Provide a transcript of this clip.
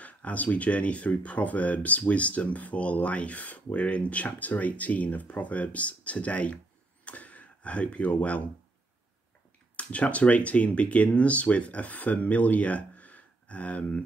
as we journey through Proverbs, Wisdom for Life. We're in chapter 18 of Proverbs today. I hope you're well. Chapter 18 begins with a familiar